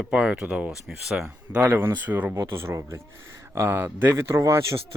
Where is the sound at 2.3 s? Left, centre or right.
Right.